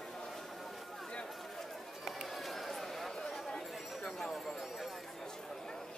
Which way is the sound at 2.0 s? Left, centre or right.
Centre.